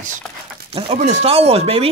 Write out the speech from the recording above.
Let's open the Star Wars, baby.